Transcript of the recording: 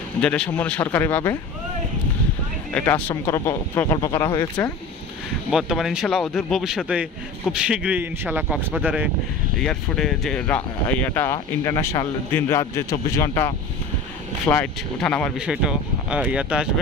যেটা সম্পূর্ণ সরকারিভাবে একটা আশ্রম প্রকল্প করা হয়েছে। বর্তমানে ইনশাল্লাহ ওদের ভবিষ্যতে খুব শীঘ্রই ইনশাল্লাহ কক্সবাজারে এয়ারপোর্টে যে ইয়েটা ইন্টারন্যাশনাল দিন রাত যে 24 ঘন্টা ফ্লাইট ওঠানামার বিষয়টা ইয়েতে আসবে।